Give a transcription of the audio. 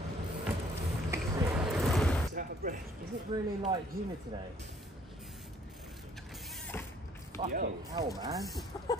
Is it really like humid today? Fucking hell, man.